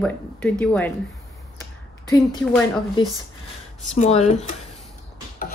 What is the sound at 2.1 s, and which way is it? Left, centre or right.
Speech, centre.